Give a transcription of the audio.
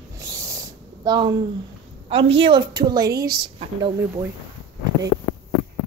I'm here with two ladies. I know me boy.